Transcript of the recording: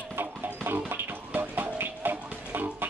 (no speech)